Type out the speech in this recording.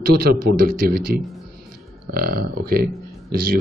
Total productivity, okay, this is your